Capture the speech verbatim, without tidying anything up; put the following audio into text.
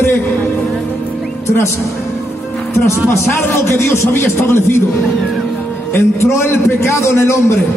Tras traspasar lo que Dios había establecido, entró el pecado en el hombre.